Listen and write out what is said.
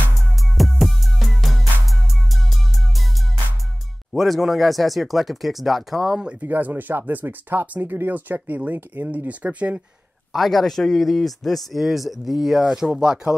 What is going on, guys? Has here, collectivekicks.com. If you guys want to shop this week's top sneaker deals, check the link in the description. I got to show you these. This is the triple black